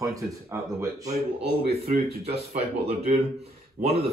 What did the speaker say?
Pointed at the witch. Bible all the way through to justify what they're doing. One of the